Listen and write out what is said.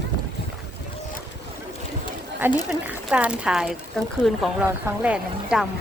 อันนี้เป็นการถ่ายกลางคืนของเราครั้งแรกนะดำ